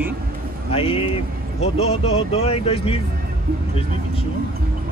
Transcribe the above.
Aí rodou, rodou, rodou em 2021.